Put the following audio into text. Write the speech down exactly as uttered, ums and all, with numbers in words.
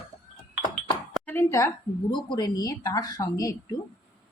স্যালিনটা গুঁড়ো করে নিয়ে তার সঙ্গে একটু।